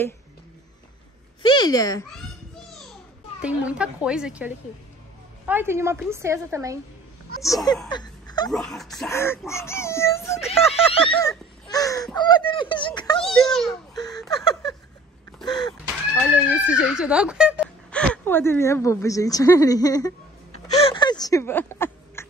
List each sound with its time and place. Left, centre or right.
1.4 s speech: centre
3.3 s speech: centre
5.5 s a woman's voice: centre
7.4 s speech: centre
7.9 s a sound: centre
8.5 s speech: centre
13.2 s a child's voice: centre
14.1 s a sound: centre
16.2 s speech: centre
20.8 s a sound: centre